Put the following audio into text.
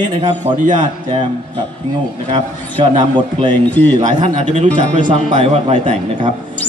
นะครับขออนุญาตแจมกับพี่งูนะครับก็นำบทเพลงที่หลายท่านอาจจะไม่รู้จักด้วยซ้ำไปว่าใครแต่งนะครับ